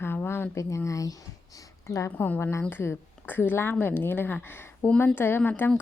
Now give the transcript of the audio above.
ว่ามันเป็นยังไง กราฟของวันนั้นคือลากแบบนี้เลยค่ะอูมั่นใจว่ามันต้อง